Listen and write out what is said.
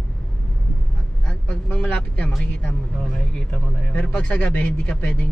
At pag malapit ka, makikita mo. Oh, makikita mo na yun. Pero pag sa gabi, hindi ka pwedeng.